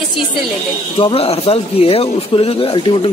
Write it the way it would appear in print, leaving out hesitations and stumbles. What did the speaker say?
इस चीज से रिलेटेड। जो आपने हड़ताल की है उसको लेकर अल्टीमेटम।